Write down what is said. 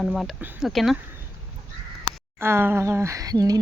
అనమాట. ఓకేనా?